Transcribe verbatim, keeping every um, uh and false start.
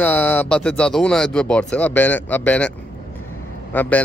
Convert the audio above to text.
Ha battezzato una e due borse. Va bene, va bene. Va bene.